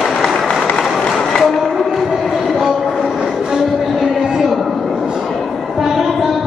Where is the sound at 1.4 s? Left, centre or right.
Centre.